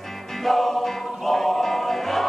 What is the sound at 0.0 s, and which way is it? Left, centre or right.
Music, centre.